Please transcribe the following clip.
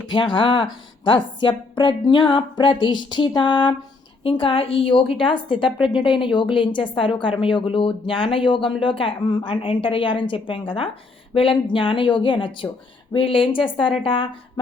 తస్య ప్రజ్ఞా ప్రతిష్ఠిత. ఇంకా ఈ యోగిట స్థితప్రజ్ఞుడైన యోగులు ఏం చేస్తారు? కర్మయోగులు జ్ఞానయోగంలో ఎంటర్ అయ్యారని చెప్పాం కదా, వీళ్ళని జ్ఞానయోగి అనొచ్చు. వీళ్ళు ఏం చేస్తారట?